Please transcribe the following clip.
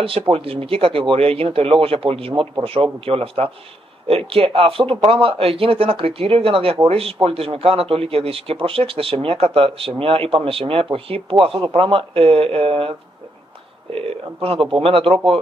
Σε πολιτισμική κατηγορία, γίνεται λόγος για πολιτισμό του προσώπου και όλα αυτά. Και αυτό το πράγμα γίνεται ένα κριτήριο για να διαχωρίσεις πολιτισμικά Ανατολή και Δύση. Και προσέξτε, είπαμε, σε μια εποχή που αυτό το πράγμα, πώς να το πω, με έναν τρόπο.